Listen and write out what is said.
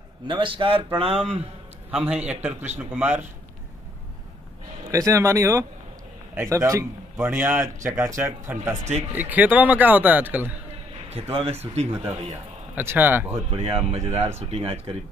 नमस्कार, प्रणाम। हम हैं एक्टर कृष्ण कुमार। कैसे हैं बानी हो? एकदम बढ़िया, चकाचक, फंटास्टिक। ये खेतवा में क्या होता है आजकल? खेतवा में शूटिंग होता है भैया। अच्छा। बहुत बढ़िया मजेदार शूटिंग आज करीब।